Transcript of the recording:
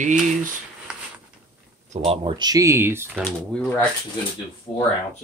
Cheese. It's a lot more cheese than what we were actually going to do. 4 ounces.